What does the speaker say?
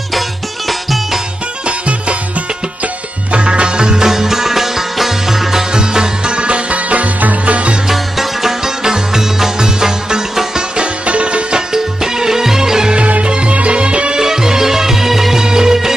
(no speech)